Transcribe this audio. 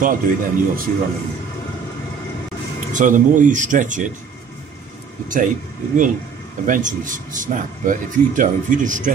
Start doing it and you'll see what I mean. So the more you stretch it, the tape, it will eventually snap, but if you don't, if you just stretch